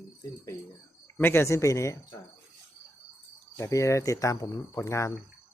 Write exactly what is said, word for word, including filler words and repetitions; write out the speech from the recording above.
สิ้นปีเนี่ย ไม่เกินสิ้นปีนี้ ใช่ เดี๋ยวพี่จะได้ติดตามผมผลงาน